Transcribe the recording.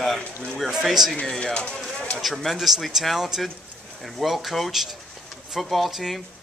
We are facing a tremendously talented and well-coached football team.